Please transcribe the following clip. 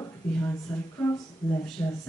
Behind side cross, left shuffle.